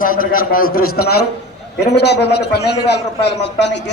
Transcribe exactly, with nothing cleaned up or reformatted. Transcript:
చౌదరి గారు బహుకరిస్తున్నారు. ఎనిమిదో బహుమతి పన్నెండు వేల రూపాయల మొత్తాన్ని.